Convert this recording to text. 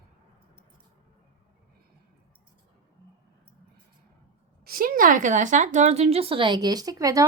Şimdi arkadaşlar dördüncü sıraya geçtik ve